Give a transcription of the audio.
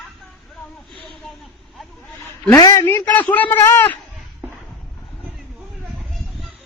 ಲೇ, ನೀನ್ ಕಣ ಸುಳೆ ಮಗ.